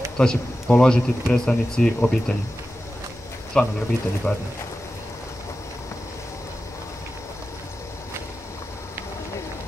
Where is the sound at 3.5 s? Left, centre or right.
Centre.